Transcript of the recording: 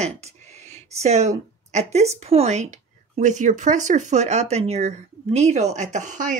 So at this point, with your presser foot up and your needle at the highest